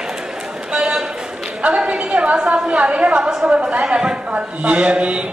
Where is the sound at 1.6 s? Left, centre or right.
Right.